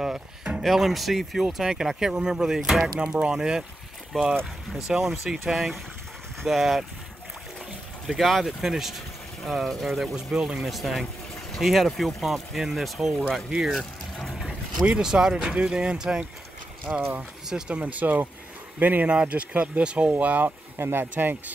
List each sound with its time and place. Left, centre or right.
0.0 s speech: centre
4.8 s speech: centre
8.1 s speech: centre
13.7 s a sound: centre
14.9 s speech: centre; by 21.4 s right